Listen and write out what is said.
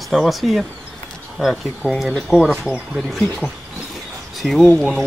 Está vacía. Aquí con el ecógrafo verifico si hubo o no.